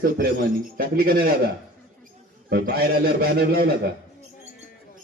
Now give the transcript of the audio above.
प्रेमाने टाकली का नाही दादा? पण बाहेर आल्यावर बॅनर लावला का?